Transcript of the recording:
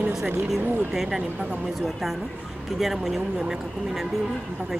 Usajili huu utaenda ni mpaka mwezi wa 5. Kijana mwenye umri wa miaka 12 mpaka